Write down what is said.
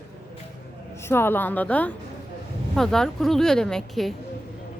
Şu alanda da pazar kuruluyor demek ki.